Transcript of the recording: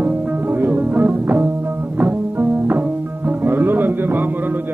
Yo. Arno lande Mahamadu.